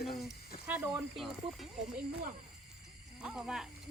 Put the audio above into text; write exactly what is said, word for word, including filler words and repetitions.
ถ้าโดนปิวปุ๊บผมเองร่วง เพราะว่า